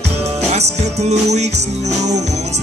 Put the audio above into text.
Last couple of weeks, no one's.